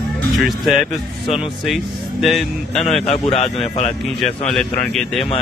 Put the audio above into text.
Three step, eu só não sei se... Ah não, é carburado, né? Falar que injeção eletrônica é D,